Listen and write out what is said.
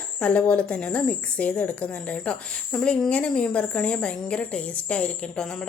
നല്ലപോലെ തന്നെ ഒന്ന് മിക്സ് ചെയ്തെടുക്കുന്നുണ്ട് കേട്ടോ. നമ്മളിങ്ങനെ മീൻ വറുക്കണമെങ്കിൽ ഭയങ്കര ടേസ്റ്റായിരിക്കും കേട്ടോ. നമ്മുടെ.